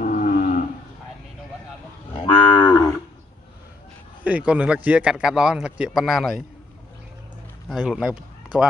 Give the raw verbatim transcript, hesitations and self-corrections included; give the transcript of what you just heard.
ហេកូននឹងស្លឹកជាកាត់កាត់ដល់ស្លឹកជាប៉ុណ្ណាហើយហើយខ្លួនឯងក្បាល។